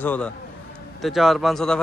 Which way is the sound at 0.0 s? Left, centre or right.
Centre.